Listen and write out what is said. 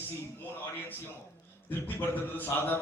மூணு ஆடியன்ஸையும் திருப்திப்படுத்துறது சாதாரண.